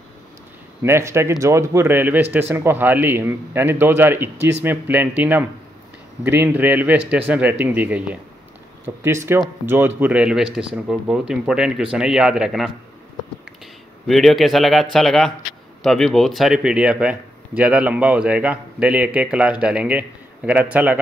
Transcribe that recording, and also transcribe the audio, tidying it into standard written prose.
Next है कि Jodhpur railway station को हाल ही यानी 2021 में platinum green railway station rating दी गई है। तो किसको? जोधपुर रेलवे स्टेशन को। बहुत इंपॉर्टेंट क्वेश्चन है, याद रखना। वीडियो कैसा लगा? अच्छा लगा तो अभी बहुत सारी PDF है, ज़्यादा लंबा हो जाएगा, डेली एक एक क्लास डालेंगे। अगर अच्छा लगा।